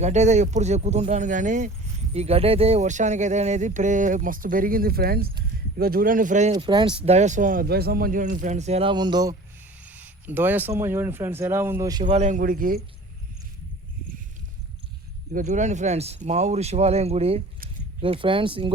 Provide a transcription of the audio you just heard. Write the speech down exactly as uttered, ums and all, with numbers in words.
గడ్డ అయితే ఎప్పుడు చెక్కుతుంటాను కానీ ఈ గడ్డ అయితే వర్షానికి అయితే అనేది ప్రే మస్తు పెరిగింది ఫ్రెండ్స్. ఇక చూడండి ఫ్రె ఫ్రెండ్స్, దయ ధ్వజస్తంభం చూడండి ఫ్రెండ్స్ ఎలా ఉందో. ధ్వజస్తంభం చూడండి ఫ్రెండ్స్ ఎలా ఉందో శివాలయం గుడికి. ఇక చూడండి ఫ్రెండ్స్, మా ఊరు శివాలయం గుడి. ఇక ఫ్రెండ్స్ ఇంకో.